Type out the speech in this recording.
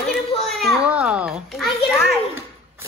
I'm gonna pull it out. Wow. I'm gonna.